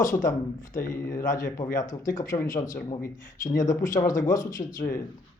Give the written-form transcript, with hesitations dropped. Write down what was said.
Tam w tej Radzie Powiatu, tylko przewodniczący mówi. Czy nie dopuszcza was do głosu, czy?